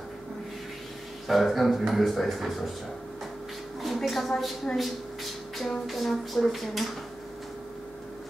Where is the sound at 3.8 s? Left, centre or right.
Centre.